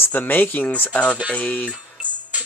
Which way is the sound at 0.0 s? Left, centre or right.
Left.